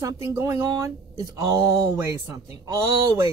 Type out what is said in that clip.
Something going on. It's always something. Always.